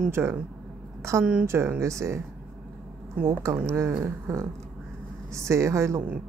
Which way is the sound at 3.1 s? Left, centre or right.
Right.